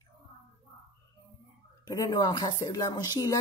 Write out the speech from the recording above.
Pero no vamos a hacer la mochila.